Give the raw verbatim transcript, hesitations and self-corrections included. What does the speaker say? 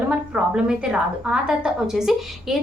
మనకి ప్రాబ్లం అయితే రాదు. ఆ తర్వాత వచ్చేసి.